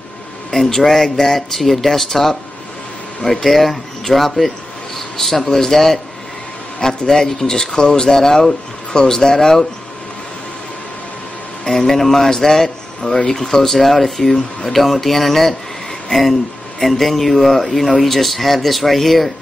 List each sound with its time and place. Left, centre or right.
0.5 s speech: centre
3.4 s speech: centre
11.6 s a man's voice: centre
13.7 s speech: centre